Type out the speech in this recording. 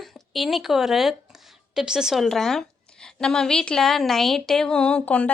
இன்றைக்கி ஒரு டிப்ஸு சொல்கிறேன். நம்ம வீட்டில் நைட்டேவும் கொண்ட.